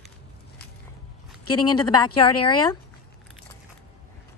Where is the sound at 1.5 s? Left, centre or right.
Left.